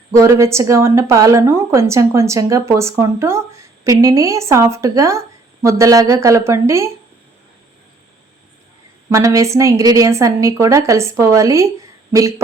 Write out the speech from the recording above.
గోరువెచ్చగా ఉన్న పాలను కొంచెం కొంచెంగా పోసుకుంటూ పిండిని సాఫ్ట్గా ముద్దలాగా కలపండి. మనం వేసిన ఇంగ్రీడియంట్స్ అన్నీ కూడా కలిసిపోవాలి. మిల్క్.